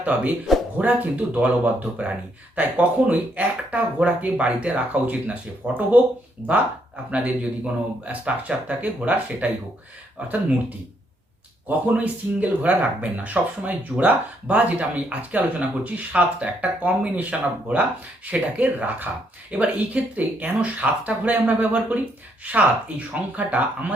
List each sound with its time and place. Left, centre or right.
0.0 s speech: right
11.9 s speech: right
18.5 s speech: right